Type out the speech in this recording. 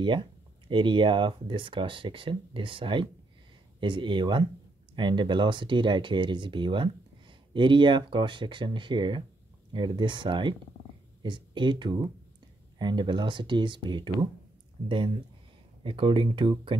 Area of this cross section, this side is A1, and the velocity right here is V1. Area of cross section here at this side is A2 and the velocity is V2. Then according to